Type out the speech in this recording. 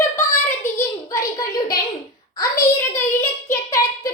பாரதியின் வரிகளுடன் அமீரக இலக்கிய.